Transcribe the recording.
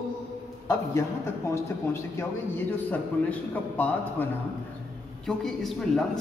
अब यहाँ तक पहुँचते पहुँचते क्या हो गया, ये जो सर्कुलेशन का पाथ बना, क्योंकि इसमें लंग्स।